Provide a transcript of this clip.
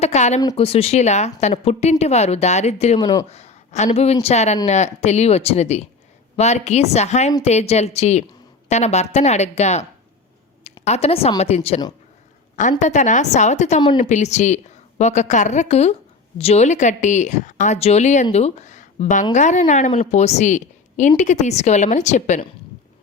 కొంతకాలమునకు సుశీల తన పుట్టింటి వారు దారిద్ర్యమును అనుభవించారన్న తెలియవచ్చినది. వారికి సహాయం తేజల్చి తన భర్తను అడగ్గా అతను సమ్మతించను. అంత తన సవతి తమ్ముడిని పిలిచి ఒక కర్రకు జోలి కట్టి ఆ జోలియందు బంగారు నాణెములు పోసి ఇంటికి తీసుకువెళ్ళమని చెప్పాను.